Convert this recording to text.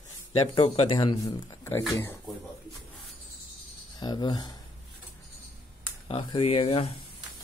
Laptop का ध्यान रखिए। कोई बात नहीं। अब आखिरी है गया।